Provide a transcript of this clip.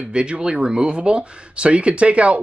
Individually removable, so you could take out